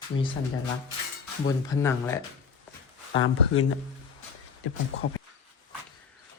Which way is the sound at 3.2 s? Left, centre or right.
Left.